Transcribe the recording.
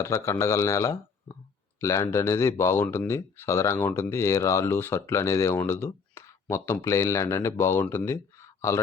ఎర్ర కండగల నేల. ల్యాండ్ అనేది బాగుంటుంది, సదరంగా ఉంటుంది. ఏ రాళ్ళు సట్లు అనేది ఏమి ఉండదు. మొత్తం ప్లెయిన్ ల్యాండ్ అండి, బాగుంటుంది. ఆల్రెడీ.